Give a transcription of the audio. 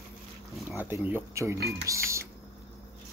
Ang ating yok choy leaves.